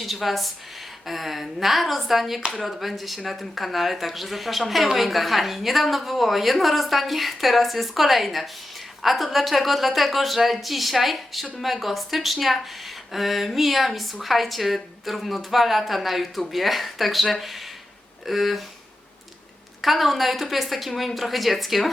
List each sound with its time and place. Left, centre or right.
0.0 s a woman's voice: centre
19.8 s a woman's voice: centre